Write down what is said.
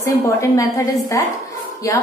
Important method is that या।